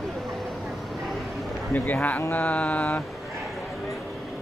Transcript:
Những cái hãng.